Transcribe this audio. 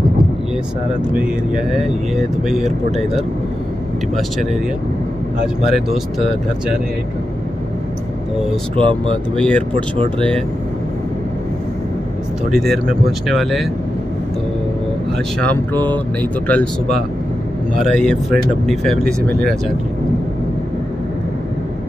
ये सारा Dubai area है, ये दुबई एयरपोर्ट है इधर डिपार्चर एरिया। आज हमारे दोस्त घर जा रहे हैं एक, तो उसको हम दुबई एयरपोर्ट छोड़ रहे हैं। थोड़ी देर में पहुंचने वाले हैं। तो आज शाम को नहीं तो कल सुबह हमारा ये फ्रेंड अपनी फैमिली से मिलेगा जाके।